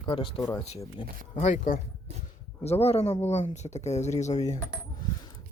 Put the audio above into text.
Така реставрація, блін. Гайка заварена була, це таке я зрізав її.